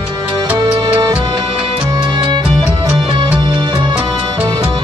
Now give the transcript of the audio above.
(no speech)